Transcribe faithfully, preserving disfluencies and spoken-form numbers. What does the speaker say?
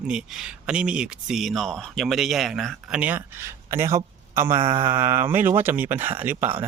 นี่ อันนี้มีอีกสี่หน่อยังไม่ได้แยกนะ อันเนี้ยอันเนี้ยเขาเอามาไม่รู้ว่าจะมีปัญหาหรือเปล่านะ